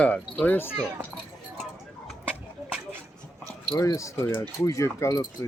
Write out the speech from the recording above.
Tak, to jest to. To jest to, jak pójdzie w galop, to